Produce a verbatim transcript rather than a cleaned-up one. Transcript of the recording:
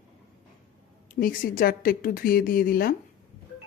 মিক্সির জারটা একটু ধুয়ে দিয়ে দিলাম।